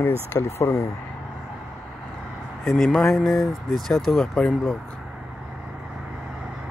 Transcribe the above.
California. En imágenes de Chato Gasparín Blog.